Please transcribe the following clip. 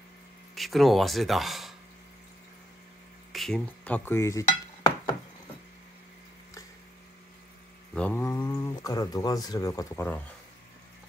聞くのを忘れた。金箔入り。なんからどがんすればよかったかな。